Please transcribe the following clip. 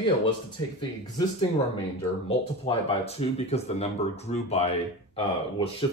The idea was to take the existing remainder, multiply it by 2 because the number grew by, was shifted.